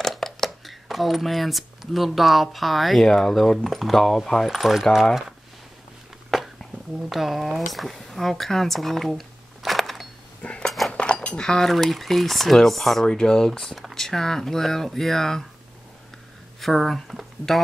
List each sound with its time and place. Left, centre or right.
0.0 s speech: centre
6.3 s a sound: centre
7.0 s speech: centre
10.4 s a sound: left
10.9 s cutlery: left
11.2 s speech: centre
11.7 s speech: centre
16.6 s speech: centre